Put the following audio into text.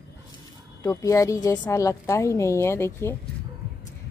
टोपियारी जैसा लगता ही नहीं है। देखिए।